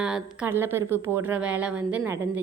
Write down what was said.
கடலைப்பருப்பு போடுற வேலை வந்து நடந்துச்சு.